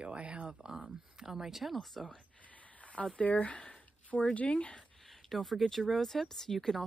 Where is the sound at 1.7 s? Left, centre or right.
Centre.